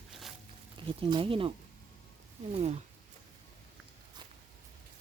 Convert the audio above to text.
เฮ็ดจังไดเนาะ เมื่อ